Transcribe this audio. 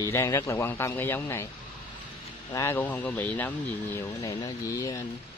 Đang rất là quan tâm cái giống này, lá cũng không có bị nấm gì nhiều, cái này nó chỉ.